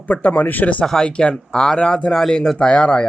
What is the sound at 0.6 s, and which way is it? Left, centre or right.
Speech, left.